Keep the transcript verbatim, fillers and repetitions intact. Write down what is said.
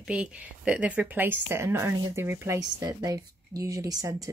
Be that they've replaced it, and not only have they replaced it, they've usually sent it.